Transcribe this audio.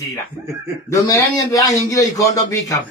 Cira. Ndũmere niĩ ndĩrahingire ikondo pickup.